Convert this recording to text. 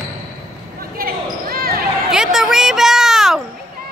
Get the rebound!